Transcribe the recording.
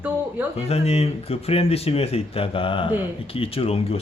또 여기 권사님 그 프렌드십에서 있다가 네. 이렇게 이쪽으로 옮겨.